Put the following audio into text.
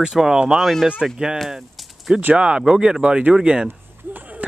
First one, oh, mommy missed again. Good job. Go get it, buddy. Do it again.